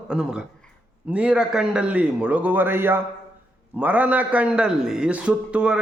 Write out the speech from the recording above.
ಅನು ಮಗ. ನೀರ ಕಂಡಲ್ಲಿ ಮುಳುಗುವರಯ್ಯ, ಮರನ ಕಂಡಲ್ಲಿ ಸುತ್ತುವರ.